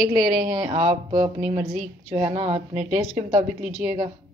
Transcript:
ले रहे हैं, आप अपनी मर्ज़ी जो है ना अपने टेस्ट के मुताबिक लीजिएगा।